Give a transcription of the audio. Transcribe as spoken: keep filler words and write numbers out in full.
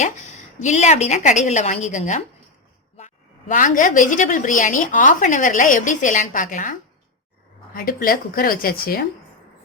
இல்லை அப்படின்னா கடைகளில் வாங்கிக்கோங்க. வாங்க, vegetable biryani of an ஹவரில் எப்படி செய்யலான்னு பார்க்கலாம். அடுப்பில் குக்கரை வச்சாச்சு.